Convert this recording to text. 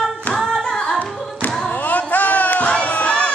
바다로다. 좋다.